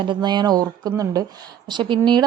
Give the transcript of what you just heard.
ഞാൻ ഓർക്കുന്നുണ്ട്. പക്ഷെ പിന്നീട്.